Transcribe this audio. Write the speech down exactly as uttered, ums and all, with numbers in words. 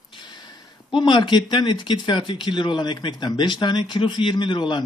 Bu marketten etiket fiyatı iki lira olan ekmekten beş tane, kilosu yirmi lira olan